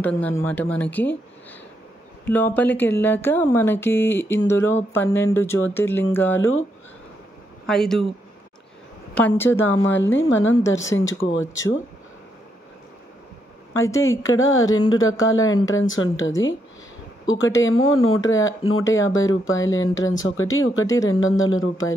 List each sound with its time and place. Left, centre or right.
0.0 s speech: centre
2.2 s speech: centre
7.6 s speech: centre
9.3 s speech: centre
9.8 s speech: left
14.0 s speech: left
17.3 s speech: left
19.9 s speech: centre
20.2 s speech: left